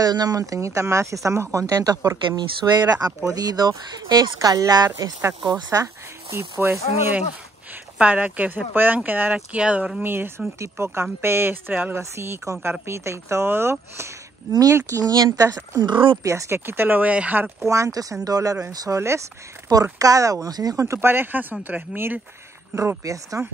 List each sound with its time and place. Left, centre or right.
0.0 s speech: right
2.3 s speech: right
6.3 s speech: right
7.7 s speech: centre
10.1 s speech: right
12.0 s speech: right
15.8 s speech: right
16.2 s speech: right
16.5 s speech: right
17.6 s speech: right
18.9 s speech: right
19.7 s speech: right
22.8 s speech: right